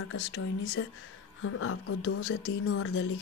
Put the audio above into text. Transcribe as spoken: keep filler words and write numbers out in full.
Marcus Stoinis हम आपको दो से तीन ओवर दिल्ली।